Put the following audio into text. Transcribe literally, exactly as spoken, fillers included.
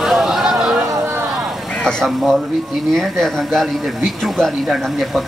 असां मौलवी थींदे हैं ते असां ॻाल्हि दे विचों ॻाल्हि ॾाढनि जे।